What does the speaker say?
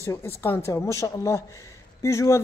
إتقان تاعو ما شاء الله. Bijou.